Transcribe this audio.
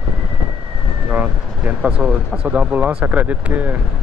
Pronto, a gente passou da ambulância, acredito que.